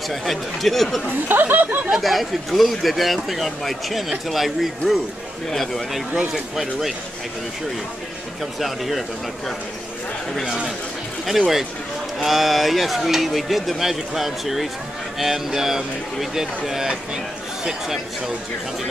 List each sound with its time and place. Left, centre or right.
0.1 s speech: centre
1.3 s speech: right
1.9 s speech: centre
6.3 s speech: centre
8.5 s speech: centre
10.4 s speech: centre
11.2 s speech: centre